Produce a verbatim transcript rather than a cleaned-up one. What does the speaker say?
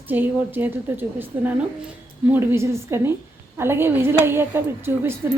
చేయి చేతులతో చూపిస్తున్నాను మూడు విజిల్స్ కానీ. అలాగే విజిల్ అయ్యాక మీకు చూపిస్తున్నాను.